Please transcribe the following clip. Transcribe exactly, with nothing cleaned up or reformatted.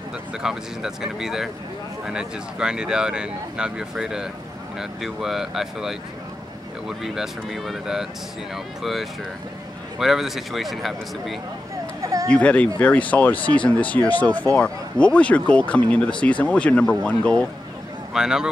The, the competition that's gonna be there, and I just grind it out and not be afraid to, you know, do what I feel like it would be best for me, whether that's, you know, push or whatever the situation happens to be. You've had a very solid season this year so far. What was your goal coming into the season? What was your number one goal? My number